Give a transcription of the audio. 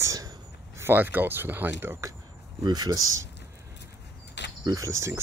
5 goals for the Hindog. Ruthless, ruthless things.